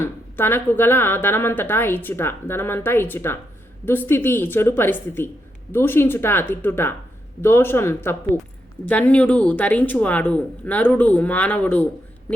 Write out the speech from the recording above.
తనకు గల ధనమంతటా ఇచ్చుట, ధనమంతా ఇచ్చుట. దుస్థితి చెడు పరిస్థితి. దూషించుట తిట్టుట. దోషం తప్పు. ధన్యుడు తరించువాడు. నరుడు మానవుడు.